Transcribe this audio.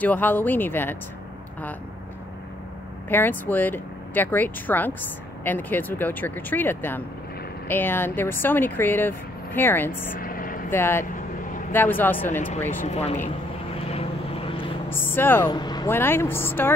Do a Halloween event. Parents would decorate trunks and the kids would go trick-or-treat at them. And there were so many creative parents that that was also an inspiration for me. So when I